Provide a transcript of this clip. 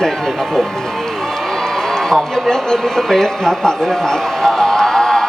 ใจเธอครับผม ของ EMS Earth Space ครับฝากด้วยนะครับ อ่า